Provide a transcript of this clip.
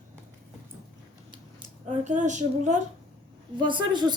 Arkadaşlar, bunlar wasabi sos.